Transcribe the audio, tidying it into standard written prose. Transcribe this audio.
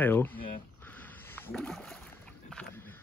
Tail. Yeah.